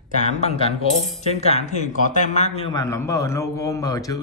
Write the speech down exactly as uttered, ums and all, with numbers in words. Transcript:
Cán bằng cán gỗ, trên cán thì có tem mác nhưng mà nó mờ logo, mờ chữ.